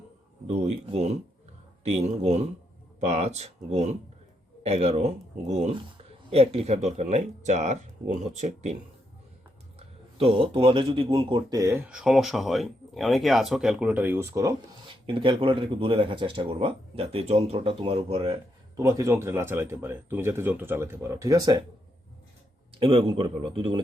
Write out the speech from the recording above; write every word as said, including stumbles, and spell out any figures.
দুই গুণ তিন গুণ পাঁচ গুণ এগারো গুণ এক লেখার দরকার নাই, চার গুণ হচ্ছে তিন। তো তোমাদের যদি গুণ করতে সমস্যা হয়, অনেকে আছো ক্যালকুলেটর ইউজ করো, কিন্তু ক্যালকুলেটর একটু দূরে রাখার চেষ্টা করবা, যাতে যন্ত্রটা তোমার উপরে, তোমাকে যন্ত্রে না চালাইতে পারে, তুমি যাতে যন্ত্র চালাতে পারো, ঠিক আছে? এভাবে গুণ করে ফেলবা, দুই দুগুণে।